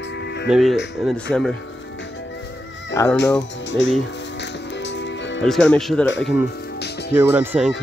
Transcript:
Maybe in the December. I don't know, maybe. I just gotta make sure that I can hear what I'm saying.